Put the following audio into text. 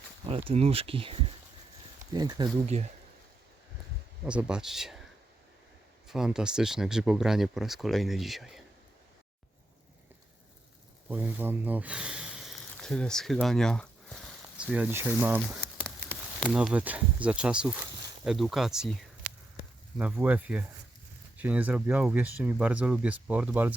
Ale te nóżki piękne, długie. No zobaczcie. Fantastyczne grzybobranie po raz kolejny dzisiaj. Powiem wam, no tyle schylania, co ja dzisiaj mam, to nawet za czasów edukacji na WF-ie się nie zrobiła. Uwierzcie mi, bardzo lubię sport, bardzo.